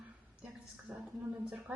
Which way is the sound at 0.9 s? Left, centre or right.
Centre.